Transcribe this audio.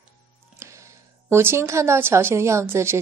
母亲看到乔欣的样子，直。